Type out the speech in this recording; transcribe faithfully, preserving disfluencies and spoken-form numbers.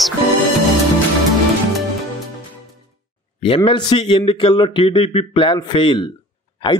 M L C ఎన్నికల్లో TDP plan fail.